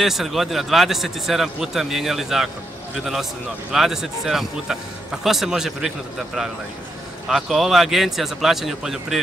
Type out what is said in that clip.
30 godina 27 puta mijenjali zakon ili donosili novi. 27 puta. Pa ko se može priviknuti na ta pravila igre? Ako ova agencija za plaćanje u poljoprivredi